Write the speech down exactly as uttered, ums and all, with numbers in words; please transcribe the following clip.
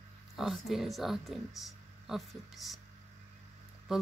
Ah Deniz, ah Deniz. Affet bizi.